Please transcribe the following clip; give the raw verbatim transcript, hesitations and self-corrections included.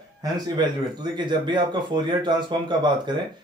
Hence evaluate. तो देखिए जब भी आपका फोरियर ट्रांसफॉर्म का बात करें।